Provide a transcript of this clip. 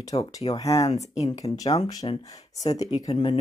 Talk to your hands in conjunction so that you can maneuver.